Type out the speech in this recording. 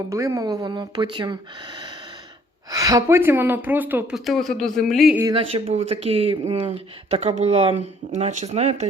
Блимало воно потім. А потім воно просто опустилося до землі, і наче були такі, така була, наче, знаєте,